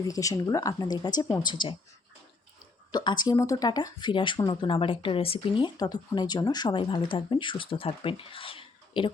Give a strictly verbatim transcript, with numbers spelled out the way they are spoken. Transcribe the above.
নোটিফিকেশানগুলো আপনাদের কাছে পৌঁছে যায়। তো আজকের মতো টাটা, ফিরে আসবো নতুন আবার একটা রেসিপি নিয়ে। ততক্ষণের জন্য সবাই ভালো থাকবেন, সুস্থ থাকবেন। এরকম।